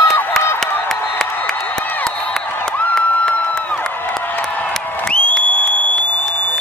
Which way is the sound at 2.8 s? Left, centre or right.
Centre.